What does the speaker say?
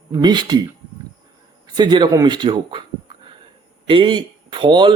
মিষ্টি, সে যেরকম মিষ্টি হোক, এই ফল।